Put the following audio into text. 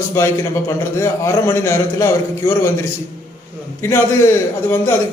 பாய்க்கு நம்ம பண்ணுறது அரை மணி நேரத்தில் அவருக்கு க்யூர் வந்துருச்சு. பின்ன அது வந்து அது.